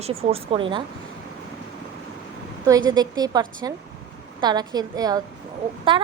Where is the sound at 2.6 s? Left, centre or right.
Centre.